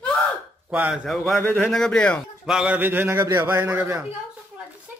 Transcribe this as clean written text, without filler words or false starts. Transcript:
Quase. Agora veio do Renan Gabriel. Vai, agora veio do Renan Gabriel. Vai, Renan Gabriel. Pegar o chocolate.